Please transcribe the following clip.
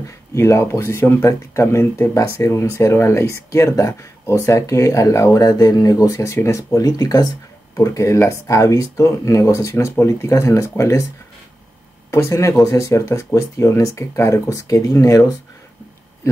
Y la oposición prácticamente va a ser un cero a la izquierda. O sea que a la hora de negociaciones políticas, porque las ha visto, negociaciones políticas en las cuales pues se negocian ciertas cuestiones, que cargos, que dineros.